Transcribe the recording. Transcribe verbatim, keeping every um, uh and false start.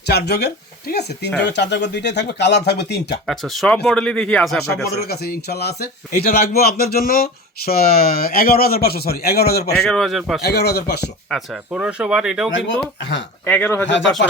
চার জগের, ঠিক আছে, তিন জগের, চার জগের দুইটাই থাকবে, কালার থাকবে তিনটা। আচ্ছা, সব মডেলই দেখি আছে আপনার কাছে। সব মডেলের কাছে ইনশাল্লাহ আছে। এটা রাখবো আপনার জন্য এগারো হাজার পাঁচশো, সরি এগারো হাজার পাঁচশো, এগারো হাজার পাঁচশো, এগারো হাজার পাঁচশো। আচ্ছা, পনেরোশো ওয়াট, এটাও কিন্তু হ্যাঁ এগারো হাজার পাঁচশো।